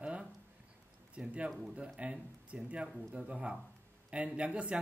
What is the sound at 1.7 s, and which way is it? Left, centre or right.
Speech, centre.